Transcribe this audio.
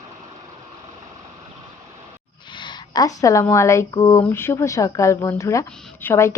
আসসালামু আলাইকুম, শুভ সকাল বন্ধুরা, সবাই।